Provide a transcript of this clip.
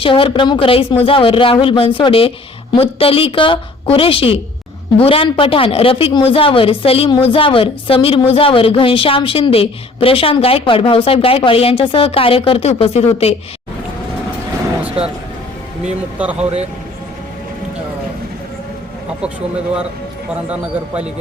शहर प्रमुख रईस मुजावर, राहुल बनसोडे, मुत्तलिक कुरेशी, बुरान पठाण, रफिक मुजावर, सलीम मुजावर, समीर मुजावर, घनश्याम शिंदे, प्रशांत गायकवाड, भाऊसाहेब गायकवाड यांच्यासह कार्यकर्ते उपस्थित होते. नमस्कार, मी मुख्तार हावरे, अपक्ष उमेदवार, परांडा नगरपालिके.